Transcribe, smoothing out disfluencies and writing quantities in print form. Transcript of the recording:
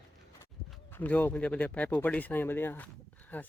જો બધે બધે પાઇપો પડી છે અહીંયા બધી. આ.